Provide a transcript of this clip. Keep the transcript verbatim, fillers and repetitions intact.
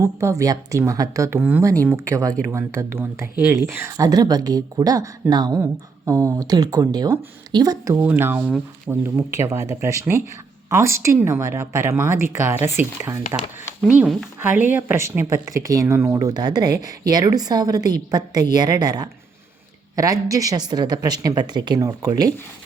ರೂಪವ್ಯಾಪ್ತಿ ಮಹತ್ವ ತುಂಬಾ ಮುಖ್ಯವಾಗಿರುವಂಥದ್ದು ಅಂತ ಹೇಳಿ ಅದರ ಬಗ್ಗೆ ಕೂಡ ನಾವು ತಿಳ್ಕೊಂಡೆವು. ಇವತ್ತು ನಾವು ಒಂದು ಮುಖ್ಯವಾದ ಪ್ರಶ್ನೆ, ಆಸ್ಟಿನ್ನವರ ಪರಮಾಧಿಕಾರ ಸಿದ್ಧಾಂತ. ನೀವು ಹಳೆಯ ಪ್ರಶ್ನೆ ಪತ್ರಿಕೆಯನ್ನು ನೋಡೋದಾದರೆ ಎರಡು ಸಾವಿರದ ಇಪ್ಪತ್ತ ಎರಡರ ರಾಜ್ಯಶಾಸ್ತ್ರದ ಪ್ರಶ್ನೆ ಪತ್ರಿಕೆ ನೋಡಿಕೊಳ್ಳಿ.